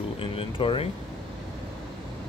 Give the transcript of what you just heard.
Inventory.